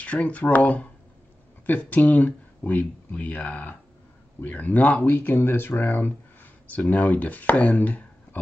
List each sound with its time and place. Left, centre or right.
0.0 s speech: centre